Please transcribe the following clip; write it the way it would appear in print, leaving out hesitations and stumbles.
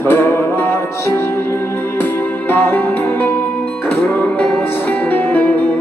떠나지 않는 그 모습.